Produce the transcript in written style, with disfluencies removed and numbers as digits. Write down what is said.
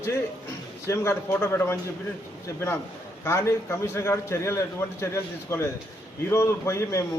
CM గారి photo పెట్టమని చెప్పినాం. కానీ కమిషనర్ గారు ఎటువంటి చర్యలు తీసుకోలేదు. ఈరోజు పోయి మేము.